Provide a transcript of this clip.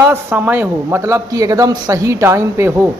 समय हो, मतलब कि एकदम सही टाइम पे हो।